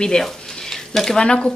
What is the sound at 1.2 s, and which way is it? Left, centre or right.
Speech, left.